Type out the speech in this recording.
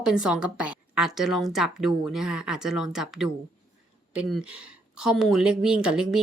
เป็น2กับ8อาจจะลองจับดูนะคะอาจจะลองจับดู เป็น ข้อมูลเลขวิ่งกับเลขวิ่ง